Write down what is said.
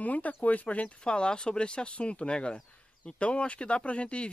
Muita coisa pra gente falar sobre esse assunto, né, galera? Então eu acho que dá pra gente ir.